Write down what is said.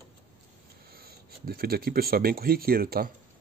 Esse defeito aqui, pessoal, é bem corriqueiro, tá?